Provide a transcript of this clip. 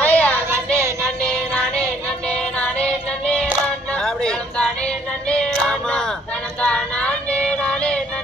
நன்னே நன்னே நானே நன்னே நானே நன்னே நானா. அப்படி. நானே நன்னே. ஆமா. நானே நானே.